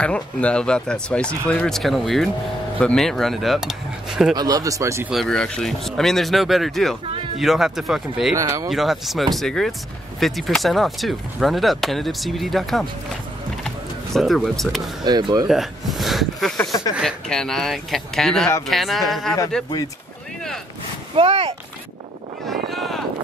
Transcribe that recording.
I don't know about that spicy flavor. It's kind of weird, but mint, run it up. I love the spicy flavor, actually. I mean, there's no better deal. You don't have to fucking vape. You don't have to smoke cigarettes. 50% off, too. Run it up. Cannadipcbd.com. Is that their website? Hey, boy. Yeah. Can I have a dip? What?